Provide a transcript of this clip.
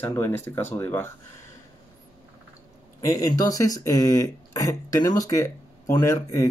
En este caso de Bach. Entonces, tenemos que poner